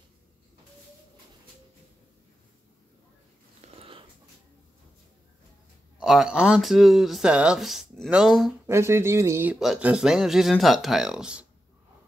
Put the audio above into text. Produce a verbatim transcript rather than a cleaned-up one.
Alright, on to the setups. No recipe D V D, but just languages and subtitles.